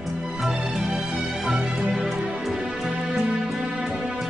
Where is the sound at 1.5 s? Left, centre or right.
Right.